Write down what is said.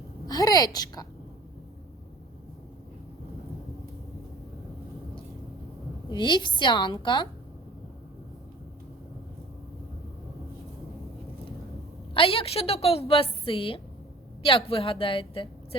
Гречка. Вівсянка. А як щодо ковбаси, як ви гадаєте, це